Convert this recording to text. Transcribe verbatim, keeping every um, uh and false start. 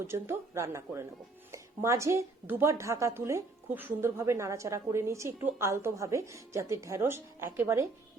পর্যন্ত রান্না করে নেব। মাঝে দুবার ঢাকা তুলে খুব সুন্দরভাবে নাড়াচাড়া করে নিয়েছি, একটু আলতোভাবে, যাতে ঢেঁড়স একেবারে।